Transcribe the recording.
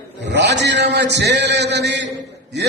రాజీనామా చేయలేదని.